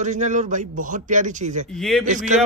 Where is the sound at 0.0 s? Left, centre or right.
Right.